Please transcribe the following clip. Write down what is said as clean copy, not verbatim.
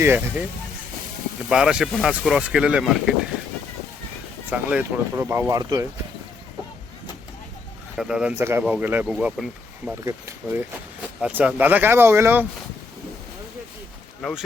आहे. 1200 पण आज क्रॉस केलेलं आहे मार्केट. चांगलं आहे, थोडं थोडं भाव वाढतोय. त्या दादांचा काय भाव गेलाय बघू आपण मार्केटमध्ये. अच्छा दादा, काय भाव गेला हो? 900.